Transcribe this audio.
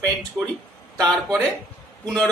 Spend করি, তারপরে পুনরায়।